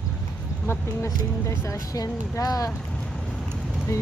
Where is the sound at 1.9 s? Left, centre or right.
Left.